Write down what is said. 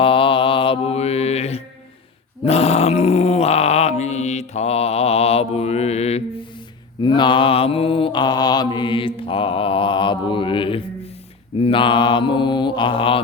나무 아미타불, 나무 아미타불, 나무.